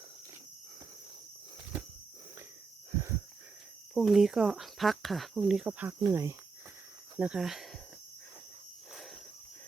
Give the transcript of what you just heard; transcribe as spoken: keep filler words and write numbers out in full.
พรุ่งนี้ก็พักค่ะ พรุ่งนี้ก็พักเหนื่อย นะคะ